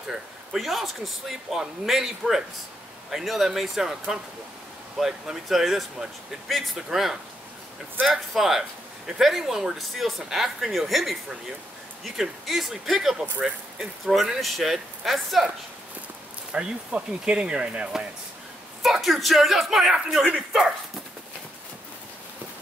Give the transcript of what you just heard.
But you also can sleep on many bricks. I know that may sound uncomfortable, but let me tell you this much, it beats the ground. And fact 5, if anyone were to steal some African Yohimbe from you, you can easily pick up a brick and throw it in a shed as such. Are you fucking kidding me right now, Lance? Fuck you, Jerry! That's my African Yohimbe first!